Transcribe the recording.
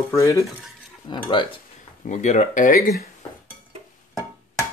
Incorporated. All right, and we'll get our egg.